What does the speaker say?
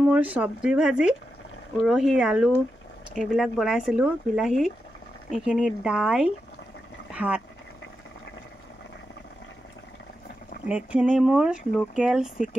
মোৰ চব্জি ভাজি, উৰহী, আলু এইবিলাক বনাইছিলোঁ, বিলাহী, এইখিনি দাইল, ভাত। এইখিনি মোৰ লোকেল চিকেন।